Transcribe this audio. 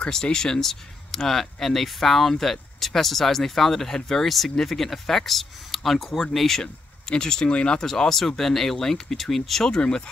crustaceans, and they found that to pesticides, and they found that it had very significant effects on coordination. Interestingly enough, there's also been a link between children with